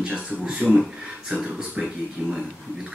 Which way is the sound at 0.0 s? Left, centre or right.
Right.